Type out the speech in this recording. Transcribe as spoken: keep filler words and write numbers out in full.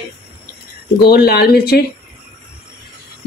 गोल लाल मिर्चें।